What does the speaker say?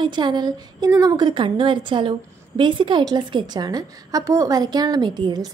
My channel. ഇന്ന് നമുക്കൊരു കണ്ണ് വരച്ചാലോ? ബേസിക് ആയിട്ടുള്ള സ്കെച്ചാണ്. അപ്പോൾ വരയ്ക്കാനുള്ള മെറ്റീരിയൽസ്.